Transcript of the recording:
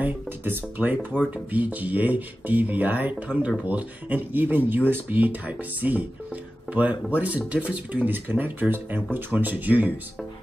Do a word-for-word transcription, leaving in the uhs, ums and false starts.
To DisplayPort, V G A, D V I, Thunderbolt, and even U S B Type C. But what is the difference between these connectors and which one should you use?